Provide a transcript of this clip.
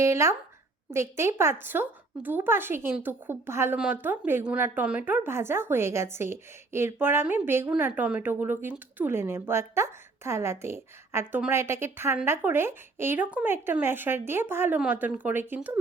এলাম, দেখতেই পাচ্ছ দুপাশে কিন্তু খুব ভালো মতো বেগুন আর টমেটোর ভাজা হয়ে গেছে। এরপর আমি বেগুন আর টমেটোগুলো কিন্তু তুলে নেব একটা থালাতে। আর তোমরা এটাকে ঠান্ডা করে এইরকম একটা ম্যাশার দিয়ে ভালো মতন করে কিন্তু।